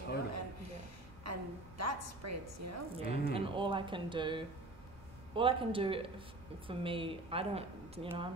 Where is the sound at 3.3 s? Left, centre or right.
Centre.